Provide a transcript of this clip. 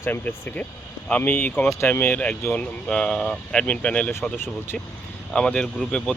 Time page থেকে। আমি e-commerce টাইমের একজন অ্যাডমিন প্যানেলের সদস্য বলছি। আমাদের গ্রুপে।